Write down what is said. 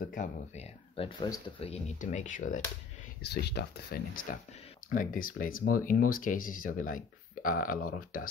The cover over here. But first of all, you need to make sure that you switched off the fan and stuff. Like this place, in most cases there'll be like a lot of dust.